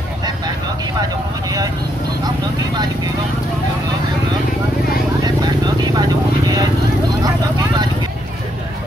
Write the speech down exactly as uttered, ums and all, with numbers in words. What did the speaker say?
Thép bạc nửa ký ba chục luôn quý vị ơi. Mực ốc nửa ký ba chục triệu luôn. Lựa lựa lựa. Thép bạc nửa ký ba chục luôn quý vị ơi. Mực ốc nửa ký ba chục.